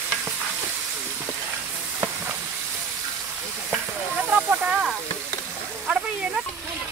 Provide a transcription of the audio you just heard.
எத்தனை போட்டா? அட போய் என்ன?